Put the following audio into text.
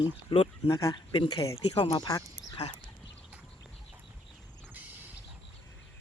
รถนะคะ เป็นแขกที่เข้ามาพักค่ะ